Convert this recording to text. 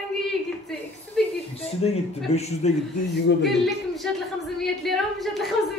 Gitti. İkisi de gitti. İkisi de gitti. 500 de gitti, euro da gitti. قال لك مشات ل 500 ليرة ومشات ل 500.